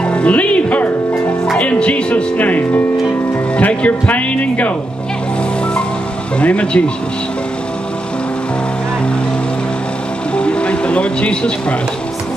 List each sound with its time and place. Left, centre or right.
0.0 s music: left
1.6 s speech: left
2.3 s speech: left
6.3 s speech: left
10.3 s music: left